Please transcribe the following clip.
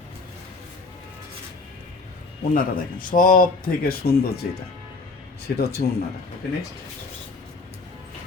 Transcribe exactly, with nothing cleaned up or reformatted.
ওন্নাটা দেখেন, সব থেকে সুন্দর যেটা সেটা হচ্ছে ওন্নাটা। Okay, next.